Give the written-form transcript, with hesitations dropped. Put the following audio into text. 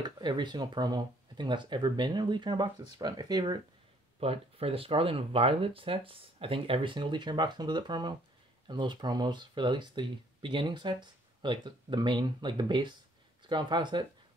Like every single promo I think that's ever been in a Elite Trainer box. This is probably my favorite. But for the Scarlet and Violet sets, I think every single Elite Trainer box comes with a promo. And those promos, for at least the beginning sets, or like the main, like the base Scarlet and Violet set,